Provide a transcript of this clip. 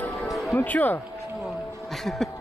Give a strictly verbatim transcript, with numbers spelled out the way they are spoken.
Ну чё?